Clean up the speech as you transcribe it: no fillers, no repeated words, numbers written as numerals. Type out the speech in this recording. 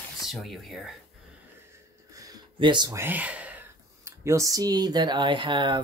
I'll show you here. This way. You'll see that I have